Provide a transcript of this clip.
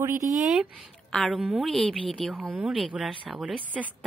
কৰি দিয়ে আৰু মোৰ এই ভিডিঅ'সমূহ ৰেগুলাৰ চাবলৈ চেষ্টা।